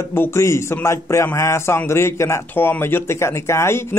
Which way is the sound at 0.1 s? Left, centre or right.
Left.